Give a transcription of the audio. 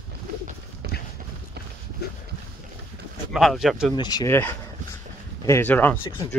The mileage I've done this year is around 600.